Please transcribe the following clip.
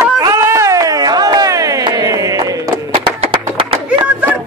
¡Ale! ¡Ale! Y los.